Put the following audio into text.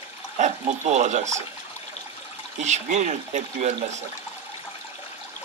Hep mutlu olacaksın. Hiçbir tepki vermezsen.